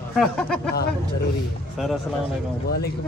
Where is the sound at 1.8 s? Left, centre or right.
Centre.